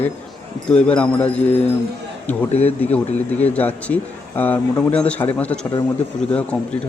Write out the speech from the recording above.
তো এবার আমরা যে হোটেলের দিকে যাচ্ছি। আর মোটামুটি আমাদের 5:30 6টার মধ্যে পুজো দেওয়া কমপ্লিট।